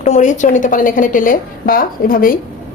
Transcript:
মরিচও নিতে পারেন এখানে টেলে বা এভাবেই।